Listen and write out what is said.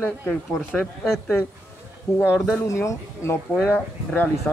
Que por ser este jugador de la Unión no pueda realizar.